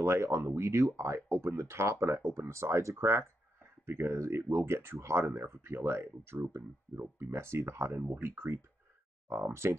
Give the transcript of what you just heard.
On the Weedo, I open the top and I open the sides a crack because it will get too hot in there for PLA. It'll droop and it'll be messy. The hot end will heat creep. Same